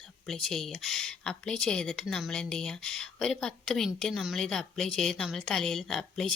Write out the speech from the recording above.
Apply ചെയ്യുക. Apply ചെയ്തിട്ട് നമ്മൾ എന്ത് ചെയ്യുക, ഒരു 10 മിനിറ്റ് നമ്മളിത് അപ്ലൈ ചെയ്ത് നമ്മൾ തലയിൽ അപ്ലൈ.